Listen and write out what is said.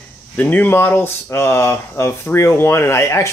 The new models of 301, and I